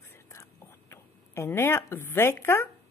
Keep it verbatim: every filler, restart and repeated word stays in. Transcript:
επτά, οκτώ, εννέα, δέκα.